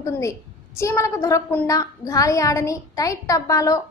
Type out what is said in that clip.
ఉంటుంది. చీమలకు దొరకకుండా గాలి ఆడని టైట్ డబ్బాలో.